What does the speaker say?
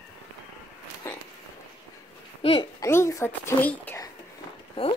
I need something to eat. Huh?